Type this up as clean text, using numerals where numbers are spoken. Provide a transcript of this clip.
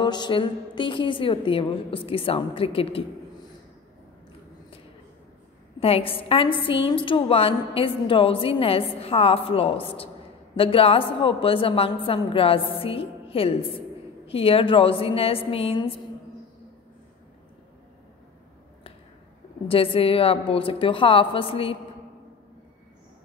और श्रिल, तीखी सी होती है वो उसकी साउंड क्रिकेट की। Next, and seems to one is drowsiness half lost, the grasshoppers among some grassy hills. Here drowsiness means, जैसे आप बोल सकते हो हाफ अस्लीप।